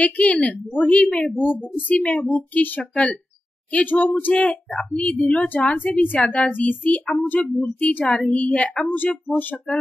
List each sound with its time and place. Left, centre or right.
0.0 s a woman's voice: centre
8.0 s speech: centre